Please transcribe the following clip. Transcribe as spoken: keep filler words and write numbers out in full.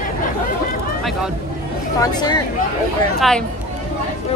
My God. Concert over. Time.